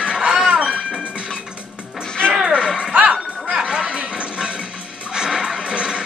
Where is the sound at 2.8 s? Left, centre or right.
Right.